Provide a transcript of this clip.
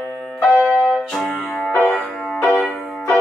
G 1 2.